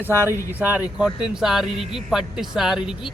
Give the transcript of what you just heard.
Sorry இருக்கு, sorry cotton sorry இருக்கு, பட்டு சாரி இருக்கு.